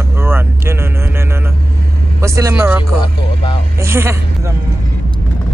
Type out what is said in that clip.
Run. No. We're still in Morocco. What I thought about. Yeah.